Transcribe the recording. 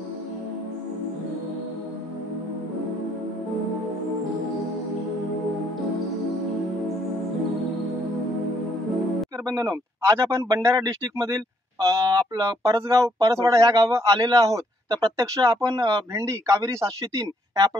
नमस्कार बंधूंनो, आज आपण भंडारा डिस्ट्रिक्टमधील आपलं परसगाव परसवाडा ह्या गावात आलेलो आहोत. तर प्रत्यक्ष आपण भेंडी कावेरी 703 ह्या.